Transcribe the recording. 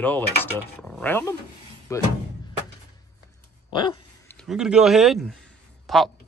All that stuff from around them. But, well, we're going to go ahead and pop.